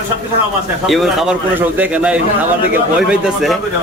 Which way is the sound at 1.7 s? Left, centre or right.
Centre.